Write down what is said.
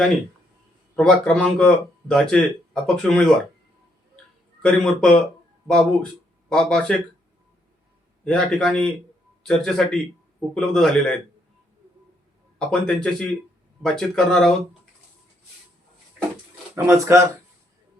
ठिकाणी प्रभाग क्रमांक 10चे अपक्ष उमेदवार करीम उर्फ बाबू बाबा शेख या ठिकाणी चर्चेसाठी उपलब्ध झालेले आहेत. आपण त्यांच्याशी बातचीत करणार आहोत. नमस्कार.